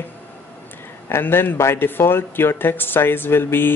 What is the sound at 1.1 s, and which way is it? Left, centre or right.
Speech, left.